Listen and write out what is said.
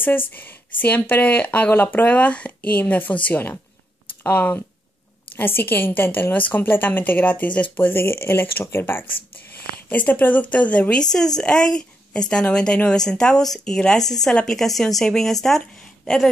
Siempre hago la prueba y me funciona. Así que inténtenlo, es completamente gratis después del Extra Care Bucks. Este producto de Reese's Egg está a 99 centavos y gracias a la aplicación Saving Star le